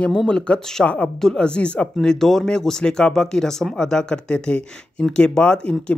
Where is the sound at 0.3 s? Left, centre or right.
Centre.